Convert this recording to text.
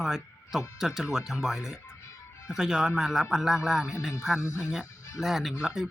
อยตกจรวดอย่างบ่อยเลย แล้วก็ย้อนมารับอันล่างๆเนี่ย1,000อย่างเงี้ยแร่100